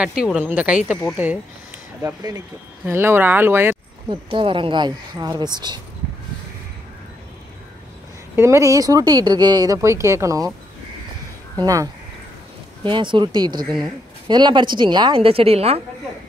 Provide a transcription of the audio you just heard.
கட்டி விடணும் இந்த கயித்தை போட்டு. அது அப்படியே நிற்கும். நல்லா ஒரு ஆள் ஒயர். கொத்தவரங்காய் ஹார்வெஸ்ட். இதுமாரி சுருட்டிக்கிட்டு இருக்கு. இதை போய் கேட்கணும் என்ன ஏன் சுருட்டிக்கிட்டு இருக்குன்னு. இதெல்லாம் பறிச்சிட்டிங்களா இந்த செடியெல்லாம்?